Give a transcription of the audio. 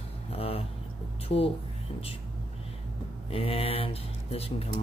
Tool wrench, and this can come